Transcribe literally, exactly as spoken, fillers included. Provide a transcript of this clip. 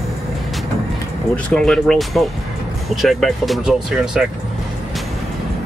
We're just gonna let it roll smoke. We'll check back for the results here in a second.